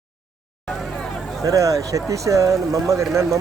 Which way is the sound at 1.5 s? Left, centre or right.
Right.